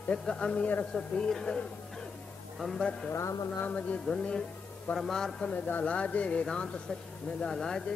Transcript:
هڪ امير رس پيت، امرت رام نام جي ڌني، پرمارٿ ۾ ڳالهائجي، ويدانت سچ ۾ ڳالهائجي.